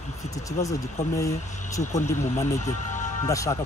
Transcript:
Mfite ikibazo gikomeye cy'uko ndi mu manegeka, ndashaka.